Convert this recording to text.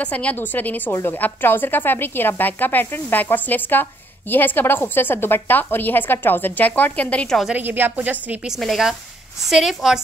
सनिया दूसरे दिन ही सोल्ड हो गए। अब ट्राउजर का फैब्रिक, ये रहा बैक का पैटर्न, बैक और स्लीव्स का। ये है इसका बड़ा खूबसूरत सा दुपट्टा और ये है इसका ट्राउजर। जैकॉट के अंदर ही ट्राउजर है, ये भी आपको जस्ट 3 पीस मिलेगा सिर्फ और।